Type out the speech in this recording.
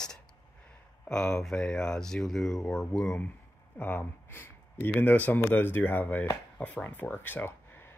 Of a Zulu or Woom, even though some of those do have a front fork. So.